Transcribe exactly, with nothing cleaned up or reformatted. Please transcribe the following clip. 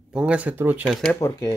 Pónganse truchas, ¿eh? Porque